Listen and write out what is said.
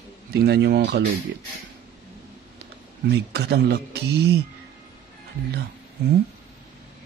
Tingnan nyo mga kalugit. My God, ang laki. Hala, huh?